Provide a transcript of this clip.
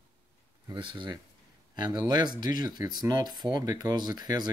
This is it. And the last digit, it's not 4 because it has a